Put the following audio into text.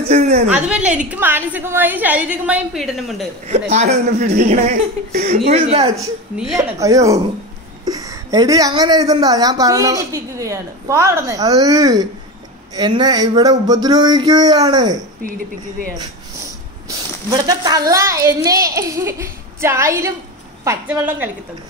ഞാൻ. അതുമല്ല, എനിക്ക് മാനസികമായും ശാരീരികമായും പീഡനമുണ്ട്. ആരാ നിന്നെ പീഡിപ്പിക്കണേ? Who is that? നീയാണത്. അയ്യോ എടി, അങ്ങനെ എഴുതണ്ട, ഞാൻ പറയണ. പീഡിപ്പിക്കുകയാണ്. പോ അവിടുന്ന്. അത് എന്നെ ഇവിടെ ഉപദ്രവിക്കുകയാണ്. പീഡിപ്പിക്കുകയാണ്. ഇവിടുത്തെ തള്ള എന്നെ ചായയിലും പച്ചവെള്ളം കളിക്കത്തുള്ളൂ.